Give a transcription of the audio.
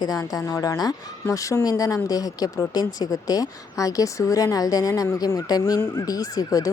ಅಂತ ನೋಡೋಣ. ಮಶ್ರೂಮಿಂದ ನಮ್ಮ ದೇಹಕ್ಕೆ ಪ್ರೋಟೀನ್ ಸಿಗುತ್ತೆ. ಹಾಗೆ ಸೂರ್ಯನ ಅಲ್ಲದೆ ನಮಗೆ ವಿಟಮಿನ್ ಡಿ ಸಿಗೋದು.